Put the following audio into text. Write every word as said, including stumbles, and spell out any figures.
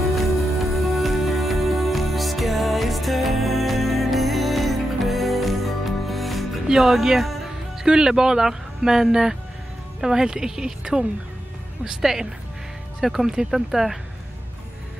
Sky is turning red. Jag skulle bada, men det var helt i, i tång och sten. Så jag kom typ inte.